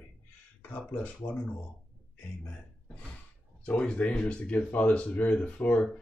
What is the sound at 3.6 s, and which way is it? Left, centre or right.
Speech, left.